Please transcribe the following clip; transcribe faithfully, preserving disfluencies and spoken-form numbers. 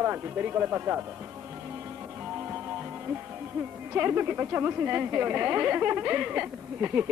Avanti, il pericolo è passato. Certo che facciamo sensazione, eh?